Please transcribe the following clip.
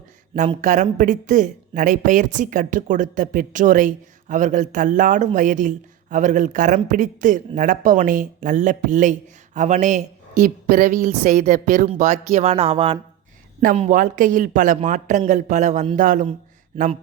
நம் கரம் பிடித்து நடைப்பயிற்சி கற்றுக் கொடுத்த பெற்றோரை அவர்கள் தள்ளாடும் வயதில் அவர்கள் கரம் பிடித்து நடப்பவனே நல்ல பிள்ளை. அவனே இப்பிறவியில் செய்த பெரும் பாக்கியவான் ஆவான். நம் வாழ்க்கையில் பல மாற்றங்கள் பல வந்தாலும் நம்.